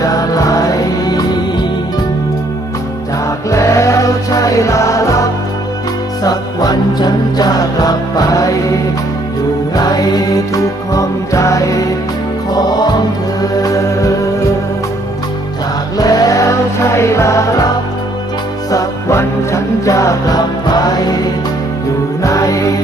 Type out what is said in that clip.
ไหล จากแล้วใช่ลาลับ สักวันฉันจะกลับไป อยู่ในทุกห้องใจของเธอ จากแล้วใช่ลาลับ สักวันฉันจะกลับไป อยู่ใน